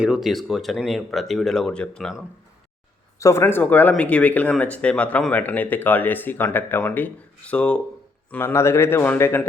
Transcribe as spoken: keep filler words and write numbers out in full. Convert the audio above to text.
మీరు తీసుకోవచ్చని నేను ప్రతి వీడియోలో కూడా చెప్తున్నాను. సో ఫ్రెండ్స్, ఒకవేళ మీకు ఈ వెహికల్ కానీ నచ్చితే మాత్రం వెంటనే అయితే కాల్ చేసి కాంటాక్ట్ అవ్వండి. సో నా దగ్గర అయితే వన్ డే కంటే.